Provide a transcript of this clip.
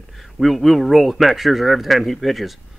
We will roll with Max Scherzer every time he pitches.